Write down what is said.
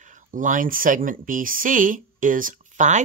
Line segment BC is 5